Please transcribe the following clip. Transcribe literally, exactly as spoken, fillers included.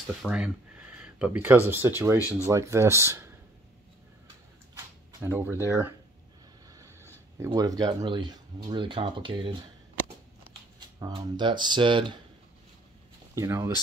The frame. But because of situations like this and over there, it would have gotten really, really complicated. Um, that said, you know, this